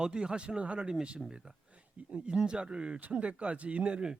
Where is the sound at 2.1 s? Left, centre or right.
Right.